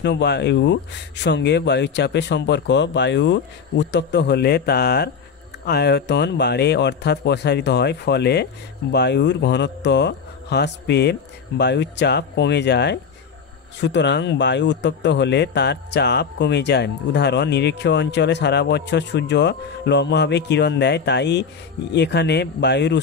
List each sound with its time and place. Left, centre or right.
0.0 s speech: left